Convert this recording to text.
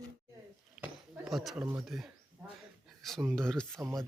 पाचडमध्ये सुंदर समाधी.